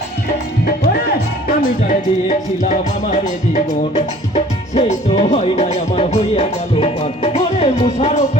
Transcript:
ওরে আমি যারে দিয়েছিলাম আমার জীবন, সেই তো হয় নাই আমার, হইয়া গেল পর। ওরে মুশারফ।